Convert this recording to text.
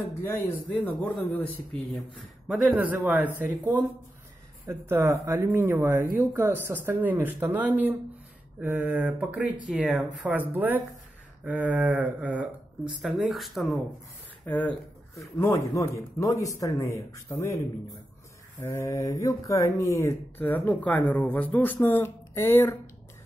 Для езды на горном велосипеде. Модель называется Recon. Это алюминиевая вилка с стальными штанами, покрытие Fast Black стальных штанов. Ноги стальные, штаны алюминиевые. Вилка имеет одну камеру воздушную, Air.